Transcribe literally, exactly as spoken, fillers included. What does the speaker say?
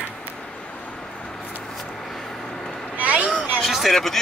She stayed up with you.